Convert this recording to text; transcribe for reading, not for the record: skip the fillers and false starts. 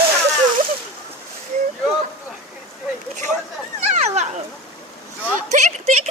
Ти як